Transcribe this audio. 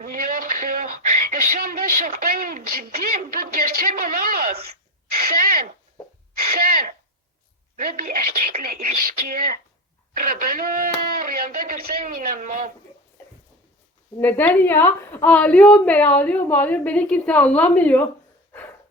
Yok yok. Ya şu an ben şoktayım. Ciddi, bu gerçek olamaz. Sen ve bir erkekle ilişkiye. Ben o rüyamda görsem inanmam. Neden ya? Ağlıyorum ben, ağlıyorum, ağlıyorum. Beni kimse anlamıyor.